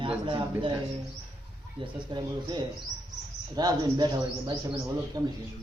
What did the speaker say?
આપણા બધા જે સબસ્ક્રાઈબરો છે, રાહ જોઈને બેઠા હોય કે બાદશાહભાઈ વ્લોગ કેમ છે.